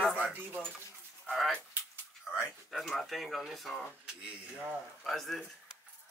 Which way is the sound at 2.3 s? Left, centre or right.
Centre.